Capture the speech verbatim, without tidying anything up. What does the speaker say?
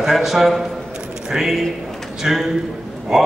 Attention. Three, two, one.